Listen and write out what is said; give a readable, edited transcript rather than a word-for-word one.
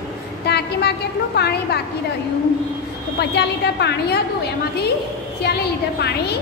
ટાંકીમાં કેટલું પાણી બાકી રહ્યું? તો 50 લીટર પાણી હતું, એમાંથી 40 લીટર પાણી.